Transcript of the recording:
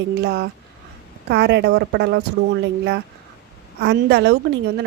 இல்லைங்களா, கார அடை உரப்படெல்லாம் சுடுவோம் இல்லைங்களா, அந்த அளவுக்கு நீங்கள் வந்து.